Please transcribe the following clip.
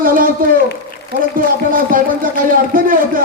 झालो असतो, परंतु आपल्याला साहेबांच्या काही अडचणी होत्या.